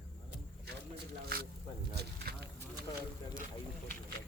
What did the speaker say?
మనం గవర్నమెంట్ లాభం చేసే పని నాది. దగ్గర 5 కోట్లు.